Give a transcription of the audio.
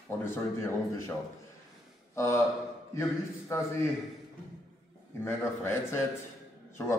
Wenn ich so in die Runde schaue. Ihr wisst, dass ich in meiner Freizeit so ein